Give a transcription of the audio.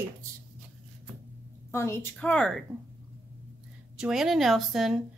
On each card. Joanna Nelson.